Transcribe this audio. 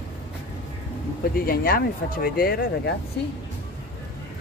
Un po' di gnam gnam vi faccio vedere, ragazzi.